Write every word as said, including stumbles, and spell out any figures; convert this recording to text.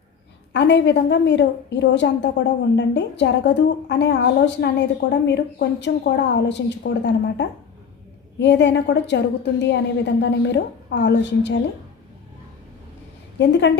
అనే విధంగా మీరు ఈరోజు అంతా కూడా ఉండండి. జరగదు అనే ఆలోచన అనేది కూడా మీరు కొంచెం కూడా ఆలోచించకూడదు అనమాట. ఏదైనా కూడా జరుగుతుంది అనే విధంగానే మీరు ఆలోచించాలి. ఎందుకంటే.